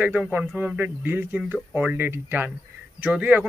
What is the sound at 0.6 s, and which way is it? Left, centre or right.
Speech, right.